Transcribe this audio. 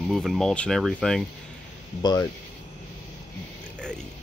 Moving mulch and everything. But